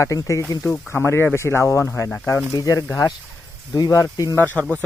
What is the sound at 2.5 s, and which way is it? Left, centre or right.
Speech, left.